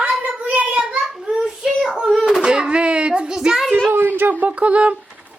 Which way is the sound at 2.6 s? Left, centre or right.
Right.